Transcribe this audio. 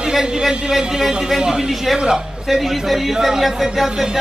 20 20 20 20 20 15 euro, 16 16 16 17 17.